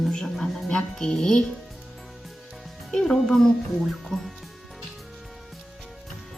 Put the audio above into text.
Вже в мене м'який. І робимо кульку.